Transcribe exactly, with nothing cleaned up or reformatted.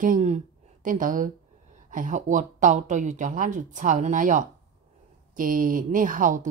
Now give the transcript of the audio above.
kinh tên tớ hay họ uột tàu cho dù cho lan rụt sờ nó nè yo chị nè hậu.